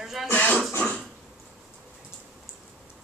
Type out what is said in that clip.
There's our nuts.